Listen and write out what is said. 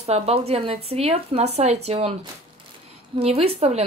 Обалденный цвет. На сайте он не выставлен.